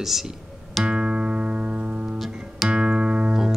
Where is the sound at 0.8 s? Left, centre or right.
Centre.